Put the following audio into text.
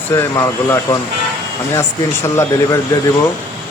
মালগুলো এখন আমি আজকে ইনশাল্লাহ ডেলিভারি দিয়ে দেবো।